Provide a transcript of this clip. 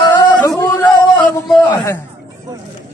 ولا وضمع.